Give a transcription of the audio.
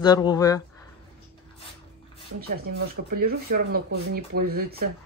Здоровая. Сейчас немножко полежу, все равно козы не пользуются.